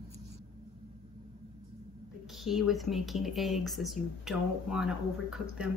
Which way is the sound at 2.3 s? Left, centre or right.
Centre.